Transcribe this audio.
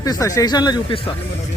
చూపిస్తా, స్టేషన్లో చూపిస్తా.